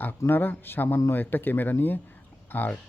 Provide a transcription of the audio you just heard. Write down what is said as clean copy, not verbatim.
আপনারা সামান্য একটা ক্যামেরা নিয়ে আর।